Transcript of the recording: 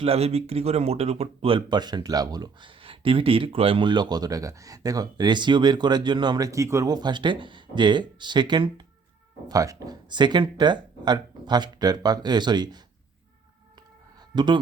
লাভে বিক্রি করে মোটের উপর 12% লাভ হলো। টিভিটির ক্রয় মূল্য কত টাকা? দেখো, রেশিও বের করার জন্য আমরা কি করব? ফার্স্টে যে সেকেন্ড ফার্স্ট, সেকেন্ডটা আর ফার্স্টটার, সরি, দুটো।